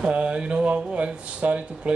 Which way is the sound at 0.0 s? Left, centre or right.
Right.